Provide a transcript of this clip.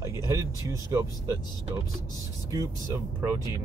I did two scoops of protein.